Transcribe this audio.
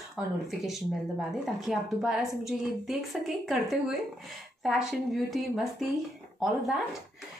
और notification bell दबा दें ताकि आप दोबारा से मुझे ये देख सकें करते हुए फैशन, ब्यूटी, मस्ती, all of that.